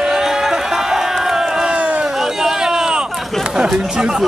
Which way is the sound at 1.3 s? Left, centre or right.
Centre.